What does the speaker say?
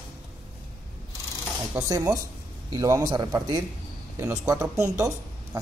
Ahí cosemos y lo vamos a repartir en los cuatro puntos.